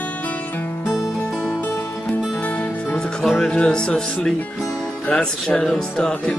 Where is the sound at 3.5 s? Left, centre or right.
Centre.